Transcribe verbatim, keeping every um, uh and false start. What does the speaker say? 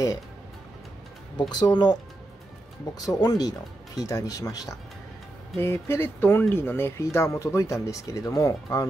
牧草の、牧草オンリーのフィーダーにしました。で、ペレットオンリーのね、フィーダーも届いたんですけれども、あ